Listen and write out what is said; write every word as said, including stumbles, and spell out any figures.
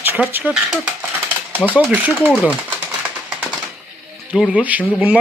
Çıkart çıkart çıkart. Masal düşecek oradan. Dur dur. Şimdi bunlar.